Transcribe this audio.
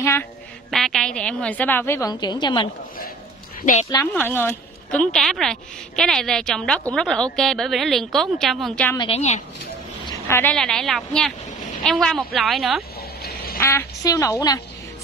Ha. Ba cây thì em mình sẽ bao phí vận chuyển cho mình. Đẹp lắm mọi người, cứng cáp rồi. Cái này về trồng đất cũng rất là ok bởi vì nó liền cốt 100% rồi cả nhà. Ở đây là đại lộc nha. Em qua một loại nữa. À, siêu nụ nè.